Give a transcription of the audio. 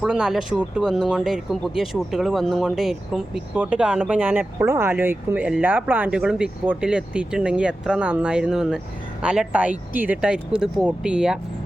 എപ്പോഴും നല്ല ഷൂട്ട് വന്നുകൊണ്ടേയിരിക്കും, പുതിയ ഷൂട്ടുകൾ വന്നുകൊണ്ടേയിരിക്കും. ബിഗ് പോട്ട് കാണുമ്പോൾ ഞാൻ എപ്പോഴും ആലോചിക്കും, എല്ലാ പ്ലാന്റുകളും ബിഗ് പോട്ടിൽ എത്തിയിട്ടുണ്ടെങ്കിൽ എത്ര നന്നായിരുന്നു എന്ന്. നല്ല ടൈറ്റ് ചെയ്തിട്ടായിരിക്കും ഇത് പോട്ട് ചെയ്യുക.